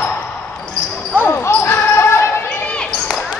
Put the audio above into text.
Oh!